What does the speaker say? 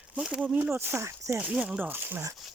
มันก็บ่มีรสชาติแซ่บอิหยังดอกนะ